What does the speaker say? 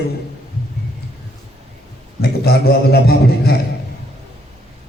નકર તો આડો આ બધા ફાફડી ખાય.